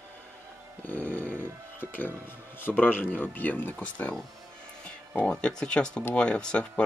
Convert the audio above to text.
Таке зображення об'ємне костелу. От. Як це часто буває, все.